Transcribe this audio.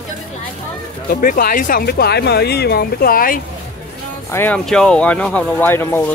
Tôi biết lái, sao không biết lái mà, cái gì mà không biết lái. I am Joe. I know how to ride a motorcycle.